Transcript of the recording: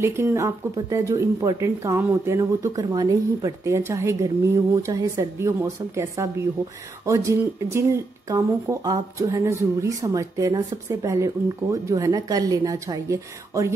लेकिन आपको पता है जो इम्पोर्टेंट काम होते हैं ना वो तो करवाने ही पड़ते हैं, चाहे गर्मी हो चाहे सर्दी हो, मौसम कैसा भी हो। और जिन जिन कामों को आप जो है ना ज़रूरी समझते हैं ना, सबसे पहले उनको जो है ना कर लेना चाहिए। और ये।